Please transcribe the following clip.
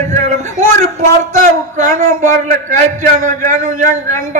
ഒരു ഭർത്താവ് കാണാൻ പാടില്ല കാഴ്ചയാണോ ജാനു ഞാൻ കണ്ട?